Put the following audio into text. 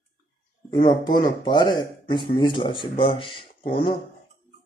Ima puno pare, mislim, izlazi baš puno.